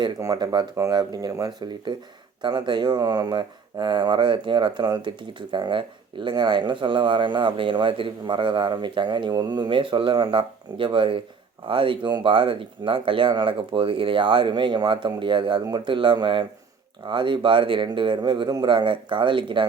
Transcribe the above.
இருக்க மாட்டேன் பார்த்துக்கோங்க அப்படிங்கிற மாதிரி சொல்லிட்டு தனத்தையும் நம்ம மரகதத்தையும் ரத்தனம் வந்து திட்டிக்கிட்டு இருக்காங்க. இல்லைங்க நான் என்ன சொல்ல வரேன்னா அப்படிங்கிற மாதிரி திருப்பி மரகதம் ஆரம்பிக்காங்க. நீ ஒன்றுமே சொல்ல வேண்டாம், இங்கே பாரு, ஆதிக்கும் பாரதிக்கும் தான் கல்யாணம் நடக்க போகுது, இதை யாருமே இங்கே மாற்ற முடியாது. அது மட்டும் இல்லாமல் ஆதி பாரதி ரெண்டு பேருமே விரும்புகிறாங்க, காதலிக்கிறாங்க.